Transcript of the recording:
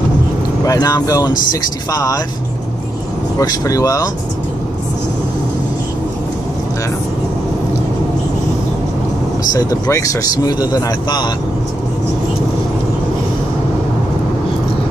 Right now I'm going 65. Works pretty well. Yeah. I say the brakes are smoother than I thought.